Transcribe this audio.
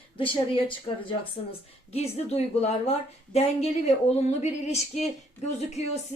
Dışarıya çıkaracaksınız. Gizli duygular var. Dengeli ve olumlu bir ilişki gözüküyor.